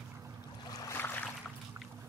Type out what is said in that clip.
(no speech)